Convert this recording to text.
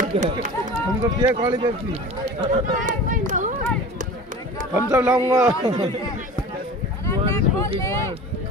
हम तो पिए काली पेप्सी, हम सब लाऊंगा।